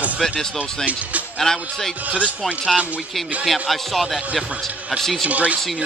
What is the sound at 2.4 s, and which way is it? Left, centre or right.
Speech, centre.